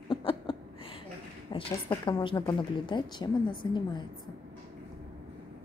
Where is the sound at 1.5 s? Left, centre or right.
Centre.